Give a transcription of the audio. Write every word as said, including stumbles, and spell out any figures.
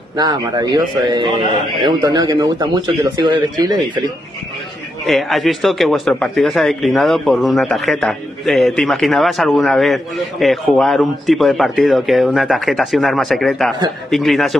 Nada, maravilloso, eh, es un torneo que me gusta mucho, que lo sigo desde Chile y feliz. Eh, has visto que vuestro partido se ha declinado por una tarjeta. Eh, ¿Te imaginabas alguna vez eh, jugar un tipo de partido que una tarjeta así, un arma secreta, inclinase?